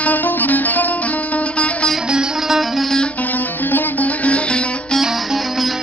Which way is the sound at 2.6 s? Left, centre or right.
Centre.